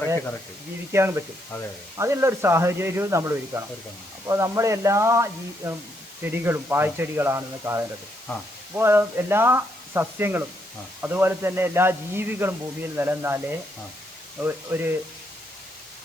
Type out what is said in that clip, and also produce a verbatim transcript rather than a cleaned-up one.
Correct. ജീവിക്കാൻ പറ്റും. അതെ അതെ. അതിനുള്ളൊരു സാഹചര്യവും നമ്മൾ ഒരുക്കണം. ഒരുക്കണം. അപ്പോൾ നമ്മൾ എല്ലാ ജീ- ഉം, ചെടികളും പായ്ച്ചെടികളാണെന്ന് കാണേണ്ടത്. ആ. അപ്പോൾ എല്ലാ സസ്യങ്ങളും ആ. അതുപോലെ തന്നെ എല്ലാ ജീവികളും ഭൂമിയിൽ നിലനിന്നാലേ ആ. ഒ- ഒരു.